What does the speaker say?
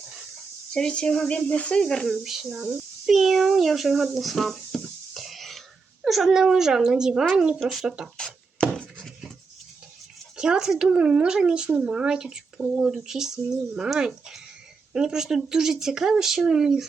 Зараз я його віднесу і вернуся. Піу, я вже його віднесла. Ну, щоб не лежав на дивані просто так. Я оце думаю, може, не знімати цю породу, чи знімати. Мені просто дуже цікаво, що ви мені.